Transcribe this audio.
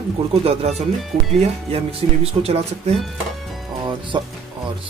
गुड़ को दरदरा से हमने कूट लिया, या मिक्सी में भी इसको चला सकते हैं। और